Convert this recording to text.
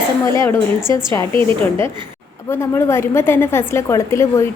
പോലെ അവിടെ ഉരുൾച്ച സ്റ്റാർട്ട് ചെയ്തിട്ടുണ്ട്. അപ്പോൾ നമ്മൾ വരുമ്പോൾ തന്നെ ഫസ്റ്റിലെ കുളത്തിൽ പോയി.